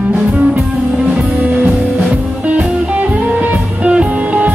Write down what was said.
(no speech)